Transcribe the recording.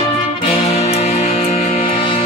(no speech)